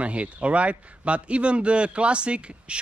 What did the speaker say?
Hit, all right? But even the classic